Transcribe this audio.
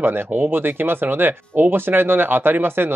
ばね、応募できますので、応募しないとね、当たりませんの。